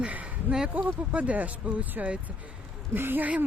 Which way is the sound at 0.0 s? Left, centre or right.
Right.